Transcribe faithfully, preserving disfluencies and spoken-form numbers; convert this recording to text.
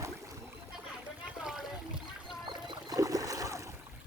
อยู่ตรงไหนก็นั่งรอเลย นั่งรอเลย